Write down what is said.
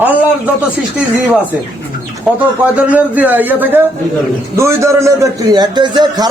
আল্লাহর যত সৃষ্টি জীব আছে, কয় ধরনের ইয়ে থাকে? দুই ধরনের ব্যাকটেরিয়া। একটা হচ্ছে।